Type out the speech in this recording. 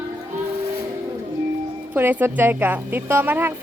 ผู้ใดสนใจก็ติดต่อมาทาง